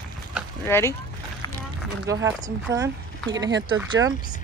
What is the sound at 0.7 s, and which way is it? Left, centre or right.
Speech, centre.